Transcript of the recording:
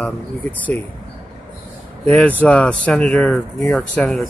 You could see. There's New York Senator